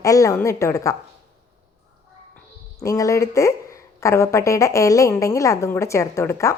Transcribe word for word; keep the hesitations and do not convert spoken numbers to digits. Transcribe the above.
എല്ലാം ഒന്ന് ഇട്ട് കൊടുക്കാം. നിങ്ങളെടുത്ത് കറുവപ്പട്ടയുടെ ഇല ഉണ്ടെങ്കിൽ അതും കൂടെ ചേർത്ത് കൊടുക്കാം.